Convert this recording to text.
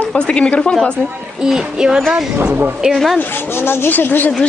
У вас такий мікрофон класний. І вона дуже дуже дуже.